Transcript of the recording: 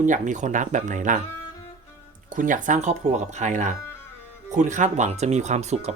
คุณอยากมีคนรักแบบไหนล่ะ คุณอยากสร้างครอบครัวกับใครล่ะ คุณคาดหวังจะมีความสุขกับ